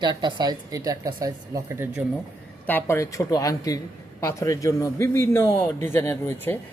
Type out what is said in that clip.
এটা একটা সাইজ, এটা একটা সাইজ লকেটের জন্য। তারপরে ছোট আংটির পাথরের জন্য বিভিন্ন ডিজাইনের রয়েছে।